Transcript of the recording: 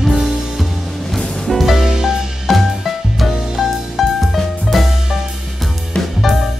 (no speech)